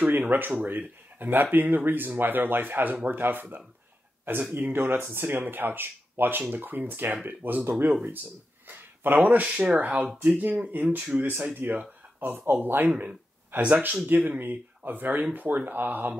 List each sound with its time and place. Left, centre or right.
0.3 s speech: right
8.6 s a sound: right
9.4 s speech: right